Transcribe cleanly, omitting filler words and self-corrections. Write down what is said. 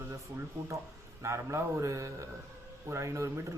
Full கூட்டம். நார்மலாக ஒரு 500 மீட்டர்.